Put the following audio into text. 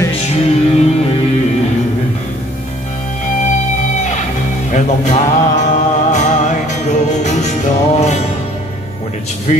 You in, and the mind goes numb when it's.